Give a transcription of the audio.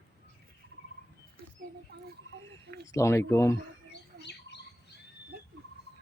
আসসালামু আলাইকুম।